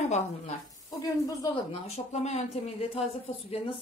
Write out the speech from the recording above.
Merhaba hanımlar. Bugün buzdolabına şoklama yöntemiyle taze fasulye nasıl